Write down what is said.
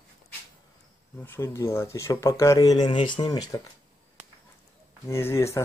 Ну что делать? Еще пока рейлинги снимешь, так неизвестно,